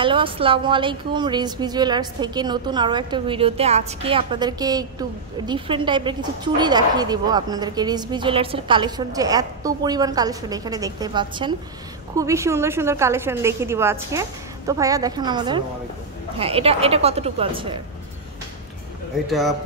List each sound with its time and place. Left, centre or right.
0.0 s speech: centre
19.2 s a man's voice: centre